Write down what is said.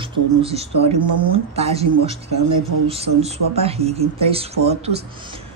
Postou nos stories uma montagem mostrando a evolução de sua barriga em três fotos.